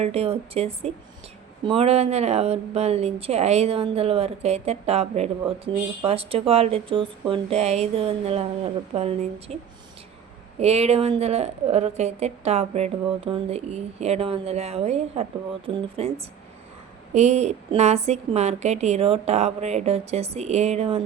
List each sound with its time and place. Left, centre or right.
0.0 s speech: right
10.6 s speech: right
17.2 s speech: right